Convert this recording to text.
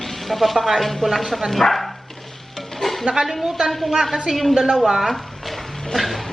Kapapakain ko lang sa kanila. Nakalimutan ko nga kasi yung dalawa.